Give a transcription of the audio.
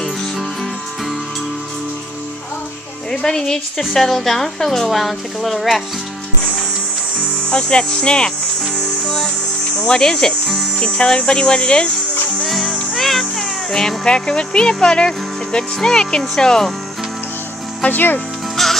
Everybody needs to settle down for a little while and take a little rest. How's that snack? And what is it? Can you tell everybody what it is? Graham cracker with peanut butter. It's a good snack, and so. How's your?